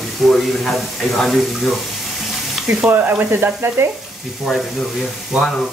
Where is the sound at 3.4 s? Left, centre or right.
Right.